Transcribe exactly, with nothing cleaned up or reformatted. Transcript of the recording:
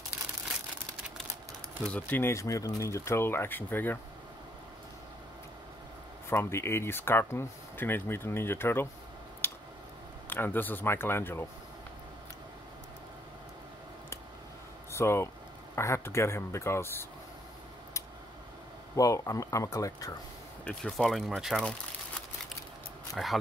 This is a Teenage Mutant Ninja Turtle action figure from the eighties cartoon, Teenage Mutant Ninja Turtle. And this is Michelangelo. So I had to get him because, well, I'm, I'm a collector. If you're following my channel, I hardly